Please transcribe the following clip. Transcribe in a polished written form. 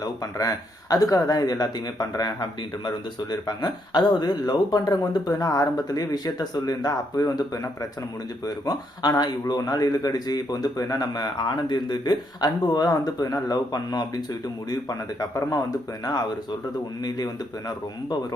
Love பண்றேன், அதுக்காக தான் இது எல்லாத்தையுமே பண்றேன் அப்படின்ற மாதிரி வந்து சொல்லியிருப்பாங்க. அதாவது லவ் பண்றவங்க வந்து பார்த்தீங்கன்னா ஆரம்பத்திலேயே விஷயத்த சொல்லியிருந்தா அப்பவே வந்து பார்த்தீங்கன்னா பிரச்சனை முடிஞ்சு போயிருக்கும். ஆனா இவ்வளோ நாள் இழுக்கடிச்சு இப்போ வந்து பார்த்தீங்கன்னா நம்ம ஆனந்த் இருந்துட்டு அன்புவை தான் வந்து பார்த்தீங்கன்னா லவ் பண்ணணும் அப்படின்னு சொல்லிட்டு முடிவு பண்ணதுக்கு அப்புறமா வந்து பார்த்தீங்கன்னா அவர் சொல்றது உண்மையிலேயே வந்து பார்த்தீங்கன்னா ரொம்ப